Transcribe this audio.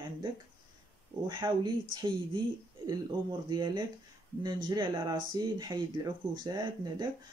عندك، وحاولي تحيدي الأمور ديالك، نجري على راسي، نحيد العكوسات نداك.